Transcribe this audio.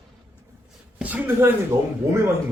지금도 사장님 너무 몸에만 힘.